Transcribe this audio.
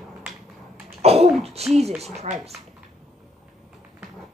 Oh, Jesus Christ.